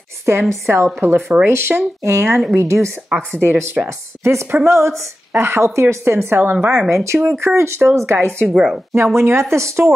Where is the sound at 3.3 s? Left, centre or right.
Right.